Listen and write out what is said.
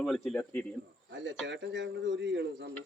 വെളിച്ചില്ല തിരിയൻ. അല്ല, ചേട്ടൻ ചേട്ടന്റെ ജോലി ചെയ്യണം.